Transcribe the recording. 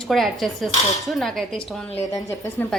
కూడా యాడ్ చేసేసుకోవచ్చు. నాకైతే ఇష్టం లేదని చెప్పేసి నేను.